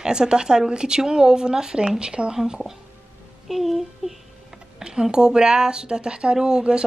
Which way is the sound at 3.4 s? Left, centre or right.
Centre.